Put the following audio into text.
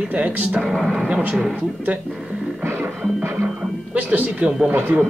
Vite extra, prendiamocele tutte. Questo sì che è un buon motivo.